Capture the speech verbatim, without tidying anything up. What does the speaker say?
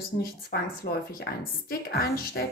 Müssen nicht zwangsläufig einen Stick einstecken.